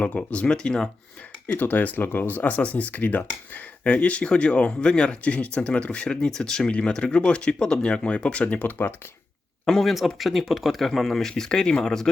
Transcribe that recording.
Logo z Metina i tutaj jest logo z Assassin's Creed'a. Jeśli chodzi o wymiar, 10 cm średnicy, 3 mm grubości, podobnie jak moje poprzednie podkładki. A mówiąc o poprzednich podkładkach, mam na myśli Skyrima oraz